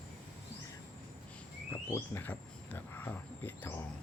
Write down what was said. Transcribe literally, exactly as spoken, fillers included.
พระพุทธนะครับ แล้วก็ปิดทอง